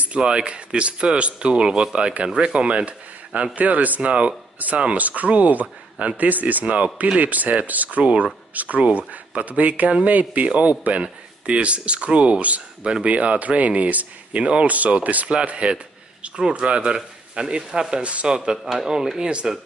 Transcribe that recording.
Like this first tool what I can recommend, and there is now some screw, and this is now Phillips head screw, but we can maybe open these screws when we are trainees in also this flathead screwdriver, and it happens so that I only insert.